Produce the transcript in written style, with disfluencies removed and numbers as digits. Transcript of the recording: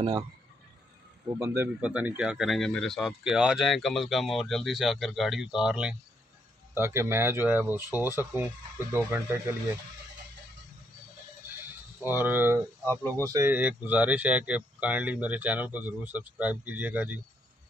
ना, वो बंदे भी पता नहीं क्या करेंगे मेरे साथ, कि आ जाएं कम से कम और जल्दी से आकर गाड़ी उतार लें, ताकि मैं जो है वो सो सकूं कुछ 2 घंटे के लिए। और आप लोगों से एक गुजारिश है कि काइंडली मेरे चैनल को ज़रूर सब्सक्राइब कीजिएगा जी।